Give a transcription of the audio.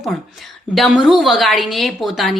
પણ ડમરું વગાડીને પોતાની.